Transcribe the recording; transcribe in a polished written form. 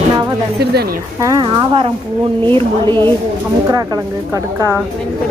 சிறுதானியம். ஆவாரம் பூ, நீர்முள்ளி, அமுக்கரா கிழங்கு, கடுக்கா.